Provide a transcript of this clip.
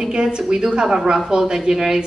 Tickets. We do have a raffle that generates